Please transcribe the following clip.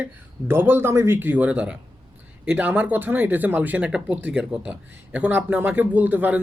Double দামে বিক্রি করে তারা। এটা আমার কথা না, এটা হচ্ছে মালয়েশিয়ান একটা পত্রিকার কথা। এখন আপনি আমাকে বলতে পারেন।